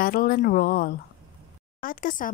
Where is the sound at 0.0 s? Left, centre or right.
Left.